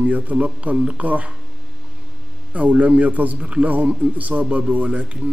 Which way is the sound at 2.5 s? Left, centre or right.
Right.